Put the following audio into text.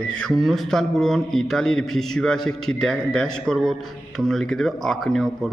শূন্যস্থান পূরণ, ইতালির ভিসুভিয়াস একটি ড্যাশ পর্বত, তোমরা লিখে দেবে আগ্নেয় পর্বত।